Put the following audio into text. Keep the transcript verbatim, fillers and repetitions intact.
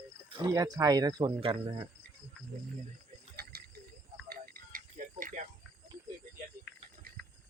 นี่แอดชัยนะชนกันนะฮะ เขียนโปรแกรมไม่เคยไปเรียนอีก